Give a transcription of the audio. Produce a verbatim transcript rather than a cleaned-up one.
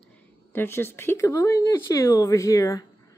They're just peekabooing at you over here.